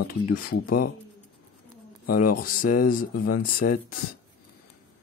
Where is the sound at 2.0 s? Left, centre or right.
Left.